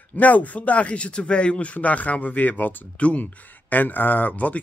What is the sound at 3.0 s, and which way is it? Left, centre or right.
Speech, left.